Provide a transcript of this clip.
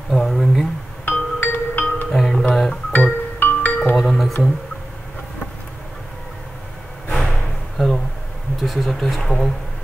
Ringing, and I got call on my phone. Hello, this is a test call.